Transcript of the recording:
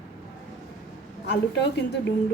আলুটাও কিন্তু ডুমডুম।